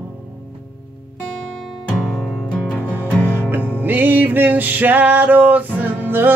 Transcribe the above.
When evening shadows and the